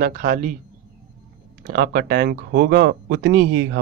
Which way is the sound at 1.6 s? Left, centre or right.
Right.